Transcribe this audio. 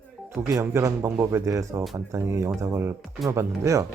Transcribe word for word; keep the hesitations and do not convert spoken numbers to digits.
두 개 연결하는 방법에 대해서 간단히 영상을 꾸며봤는데요.